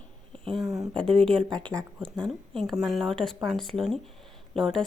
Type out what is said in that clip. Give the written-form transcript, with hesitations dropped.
పెద్ద వీడియోలు పెట్టలేకపోతున్నాను. ఇంకా మన లోటస్ పాండ్స్లోని లోటస్.